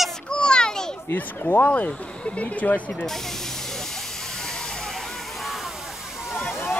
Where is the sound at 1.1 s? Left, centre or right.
Left.